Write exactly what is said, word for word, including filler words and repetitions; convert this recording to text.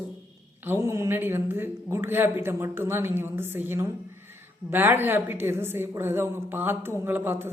அவங்க முன்னாடி வந்து குட் ஹேபிட்டை மட்டும்தான் நீங்கள் வந்து செய்யணும். பேட் ஹேபிட் எதுவும் செய்யக்கூடாது. அவங்க பார்த்து உங்களை பார்த்து.